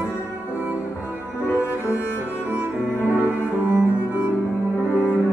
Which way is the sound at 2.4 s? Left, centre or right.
Right.